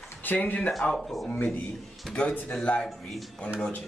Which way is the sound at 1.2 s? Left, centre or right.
Left.